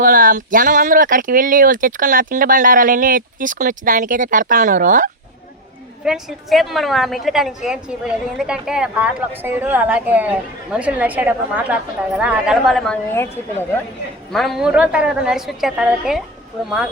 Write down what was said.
జనం అందరూ అక్కడికి వెళ్ళి వాళ్ళు తెచ్చుకున్న తిండి బండారాలన్నీ తీసుకుని వచ్చి దానికైతే పెడతా ఉన్నారు. ఫ్రెండ్స్, ఇంతసేపు మనం ఆ మెట్ల కాడి నుంచి ఏం చేయలేదు, ఎందుకంటే పాటలు ఒక సైడు, అలాగే మనుషులు నడిచేటప్పుడు మాట్లాడుతుంటారు కదా, ఆ గలబాలు మనం ఏం చూపించలేదు. మనం 3 రోజుల తర్వాత నడిచి వచ్చే తర్వాత ఇప్పుడు.